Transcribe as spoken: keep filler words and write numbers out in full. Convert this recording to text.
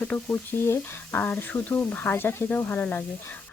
ছোটো কুচিয়ে আর শুধু ভাজা খেতেও ভালো লাগে।